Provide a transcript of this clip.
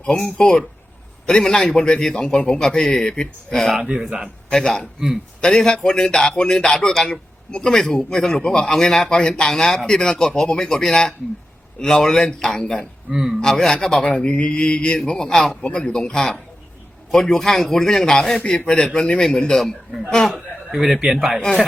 ผมพูด ตอนนี้มันนั่งอยู่บนเวทีสองคนผมกับพี่ ไพศาลพี่ไพศาล ไพศาล อืม แต่นี่ถ้าคนหนึ่งด่าคนหนึ่งด่าด้วยกัน มันก็ไม่ถูกไม่สนุกก็บอกเอาไงนะความเห็นต่างนะพี่เป็นคนโกรธผมผมไม่โกรธพี่นะ อืม เราเล่นต่างกัน อืม เอาไพศาลก็บอกกันอย่างนี้ผมบอกอ้าวผมก็อยู่ตรงข้าม คนอยู่ข้างคุณก็ยังถามเอ้พี่ประเด็นวันนี้ไม่เหมือนเดิม อืม อ้าว พี่ไม่ได้เปลี่ยนไป เออ